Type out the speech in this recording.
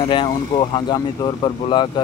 हैं उनको हंगामी तौर पर बुलाकर।